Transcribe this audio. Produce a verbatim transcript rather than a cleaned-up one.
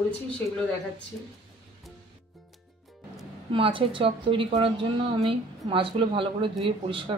করেছি সেগুলো দেখাচ্ছি। মাছের চপ তৈরি করার জন্য আমি মাছগুলো ভালো করে ধুয়ে পরিষ্কার।